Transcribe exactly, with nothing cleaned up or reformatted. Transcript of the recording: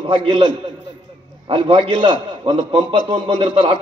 ಭಾಗ್ಯ ಇಲ್ಲ ಅಲ್ಲಿ, ಅಲ್ಲಿ ಭಾಗ್ಯ ಇಲ್ಲ. ಒಂದು ಪಂಪ ತಗೊಂಡ್ ಬಂದಿರ್ತಾರ.